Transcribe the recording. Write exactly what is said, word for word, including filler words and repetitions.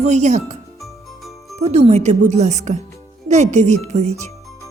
Як? Подумайте, будь ласка, дайте відповідь.